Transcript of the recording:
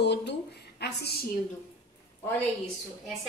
Todo assistindo. Olha isso, essa